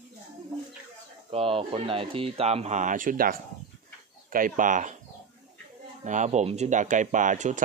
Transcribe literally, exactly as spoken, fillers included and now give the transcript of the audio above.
ก็คนไหนที่ตามหาชุดดัก ไก่ป่า นะครับผมชุดดักไก่ป่าชุด